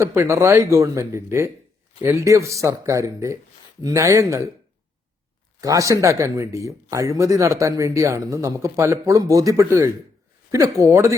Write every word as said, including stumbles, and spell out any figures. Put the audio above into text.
പിണറായി ഗവൺമെന്റിന്റെ, L D F സർക്കാരിന്റെ നയങ്ങൾ കാശുണ്ടാക്കാൻ വേണ്ടിയും അഴിമതി നടത്താൻ വേണ്ടിയാണെന്ന് നമുക്ക് പലപ്പോഴും ബോധ്യപ്പെട്ടു കഴിഞ്ഞു. പിന്നെ കോടതി.